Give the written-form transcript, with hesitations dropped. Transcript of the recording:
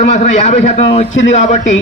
ధర్మాసనం 50% ఇచ్చింది కాబట్టి.